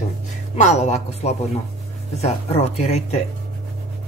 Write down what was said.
Malo ovako slobodno zarotirajte.